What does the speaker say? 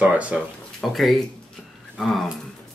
Start, so. Okay.